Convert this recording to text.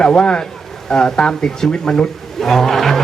แบบว่า ตามติดชีวิตมนุษย์ อ๋อ